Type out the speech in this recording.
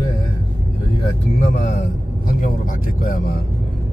그래, 여기가 동남아 환경으로 바뀔 거야 아마.